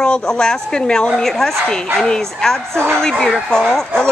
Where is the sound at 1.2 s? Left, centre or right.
Centre.